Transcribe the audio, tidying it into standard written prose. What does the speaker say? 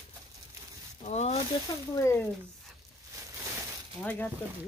All different blues. I got the